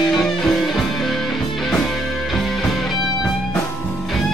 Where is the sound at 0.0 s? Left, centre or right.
Centre.